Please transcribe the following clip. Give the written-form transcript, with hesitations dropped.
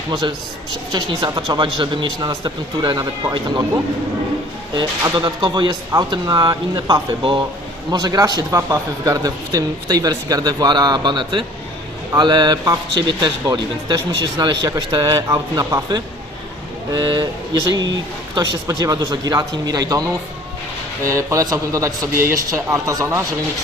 Może wcześniej zaataczować, żeby mieć na następną turę nawet po item locku. A dodatkowo jest outem na inne pathy, bo może gra się dwa pathy w tej wersji Gardevoira Banetty, ale path ciebie też boli, więc też musisz znaleźć jakoś te outy na pathy. Jeżeli ktoś się spodziewa dużo Giratin, Miraidonów, polecałbym dodać sobie jeszcze Artazona, żeby mieć.